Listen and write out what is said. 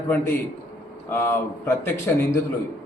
ప్రత్యక్ష నిందితులు.